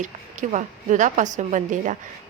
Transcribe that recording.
किंवा दुधापासून बनलेला.